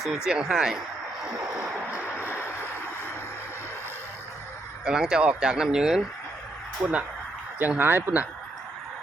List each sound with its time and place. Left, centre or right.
0.3 s speech: centre
2.0 s a sound: left
4.9 s speech: centre
6.8 s speech: right
7.8 s speech: right